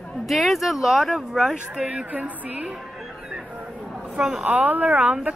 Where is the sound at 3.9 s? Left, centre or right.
Centre.